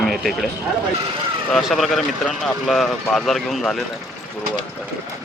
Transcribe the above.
मिळते इकडे. तर अशा प्रकारे मित्रांनो, आपला बाजार घेऊन झालेला आहे गुरुवारचा.